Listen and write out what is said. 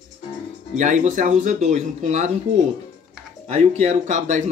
E aí você usa dois, um para um lado, um para o outro. Aí o que era o cabo da